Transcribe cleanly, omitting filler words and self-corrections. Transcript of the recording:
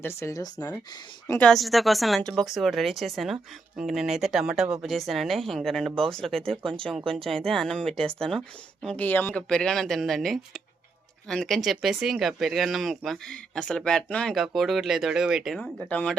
ఇద్దరు సెల్ చూస్తున్నారు. ఇంకా ఆశ్రిత కోసం లంచ్ బాక్స్ కూడా రెడీ చేశాను. ఇంక నేనైతే టమాటా పప్పు చేశానండి. ఇంకా 2 బాక్సులకు అయితే కొంచెం కొంచెం అయితే అన్నం పెట్టేస్తాను. ఇంక ఈ అమ్మకి పెరుగన్నం తినదండి, అందుకని చెప్పేసి ఇంకా పెరుగన్నం అసలు పెట్టను. ఇంకా కోడిగుడ్లు అయితే ఉడకబెట్టాను. ఇంకా టమాటా.